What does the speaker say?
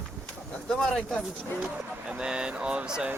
A kto ma rękawiczki? And then all of a sudden.